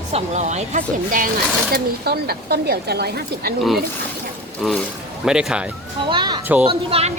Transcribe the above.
200ถ้าเข็มแดงอ่ะมันจะมีต้นแบบต้นเดี่ยวจะ150อันนู้นไม่ได้ขายค่ะ อืมไม่ได้ขาย เพราะว่า โชว์ ต้นที่บ้าน